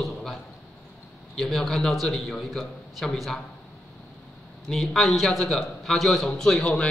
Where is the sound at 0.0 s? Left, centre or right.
Centre.